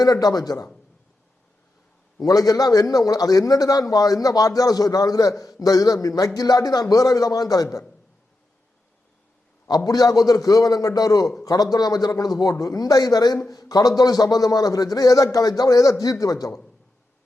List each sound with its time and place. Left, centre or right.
0.0 s a man's voice: left
2.1 s a man's voice: left
9.7 s a man's voice: left